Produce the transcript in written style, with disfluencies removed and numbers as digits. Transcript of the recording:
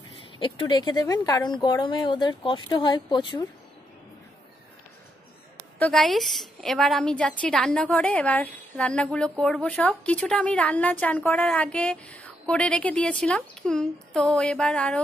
একটু রেখে দেবেন, কারণ গরমে ওদের কষ্ট হয় প্রচুর। তো গাইস, এবার আমি যাচ্ছি রান্নাঘরে, এবার রান্নাগুলো করব সব। কিছুটা আমি রান্না চান করার আগে করে রেখে দিয়েছিলাম, তো এবার আরো।